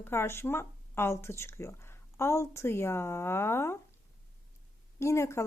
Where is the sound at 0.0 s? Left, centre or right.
Left.